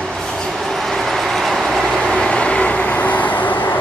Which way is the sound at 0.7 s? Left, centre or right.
Centre.